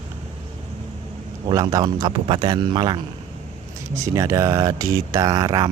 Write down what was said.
Ulang tahun Kabupaten Malang. Sini ada Dita.